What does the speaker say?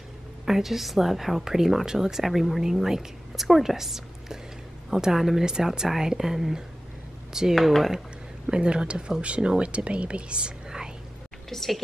I just love how pretty matcha looks every morning. Like, it's gorgeous. All done. I'm gonna sit outside and do my little devotional with the babies. Hi. Just taking